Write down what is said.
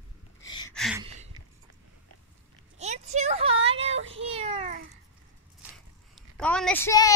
It's too hot out here. Go in the shade.